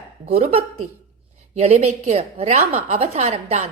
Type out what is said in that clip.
குருபக்தி. எளிமைக்கு Rama அவதாரம்தான்.